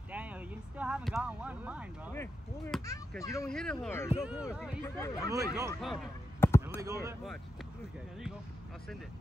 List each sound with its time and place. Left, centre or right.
0.1 s speech: centre
2.1 s speech: centre
5.3 s speech: centre
5.7 s basketball bounce: centre
6.8 s speech: centre